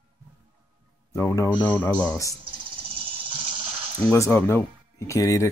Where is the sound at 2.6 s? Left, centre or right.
Centre.